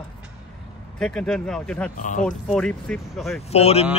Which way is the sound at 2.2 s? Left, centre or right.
Centre.